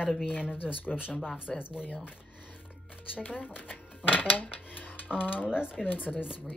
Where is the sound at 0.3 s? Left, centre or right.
Left.